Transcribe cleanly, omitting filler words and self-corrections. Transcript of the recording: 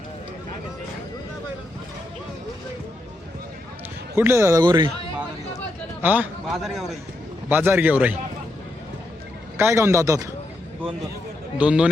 कुठले दादा गोरी? हा, बाजार गेवराई. काय काऊन जातात? दोन दोन. दोन दोन.